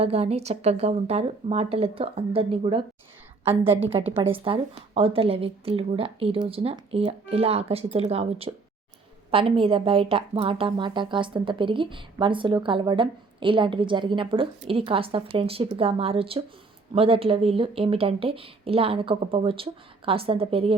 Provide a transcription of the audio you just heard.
కానీ చక్కగా ఉంటారు. మాటలతో అందరినీ కట్టిపడేస్తారు. అవతల వ్యక్తులు కూడా ఈ రోజున ఇలా ఆకర్షితులు కావచ్చు. పని మీద బయట మాట మాట కాస్తంత పెరిగి మనసులో కలవడం ఇలాంటివి జరిగినప్పుడు ఇది కాస్త ఫ్రెండ్షిప్గా మారొచ్చు. మొదట్లో వీళ్ళు ఏమిటంటే ఇలా అనుకోకపోవచ్చు. కాస్తంత పెరిగే.